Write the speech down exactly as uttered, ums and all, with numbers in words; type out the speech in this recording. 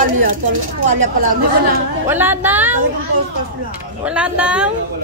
Tuwalya, tuwalya pala. Wala daw. Wala daw.